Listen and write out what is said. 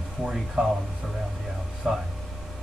40 columns around the outside.